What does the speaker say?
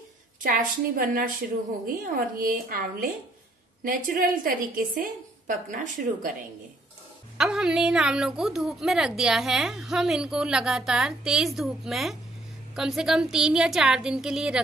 चाशनी बनना शुरू होगी और ये आंवले नेचुरल तरीके से पकना शुरू करेंगे। अब हमने इन आंवलों को धूप में रख दिया है। हम इनको लगातार तेज धूप में कम से कम 3 या 4 दिन के लिए रख।